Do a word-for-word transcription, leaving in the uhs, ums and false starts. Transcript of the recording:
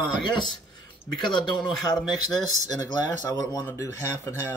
I guess because I don't know how to mix this in a glass, I wouldn't want to do half and half.